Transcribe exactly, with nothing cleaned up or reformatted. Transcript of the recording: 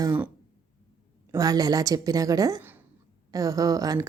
వాళ్ళు ఎలా చెప్పినా కూడా ఓహో అను.